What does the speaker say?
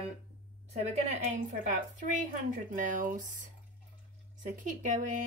So we're going to aim for about 300 mils. So keep going.